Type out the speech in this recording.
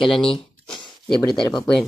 Lah ni. Daripada tak ada apa-apa kan.